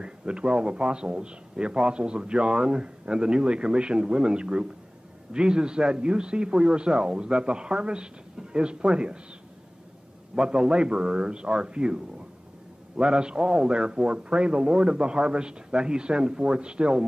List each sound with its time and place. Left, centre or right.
0.0 s a man's voice: right
10.3 s a man's voice: right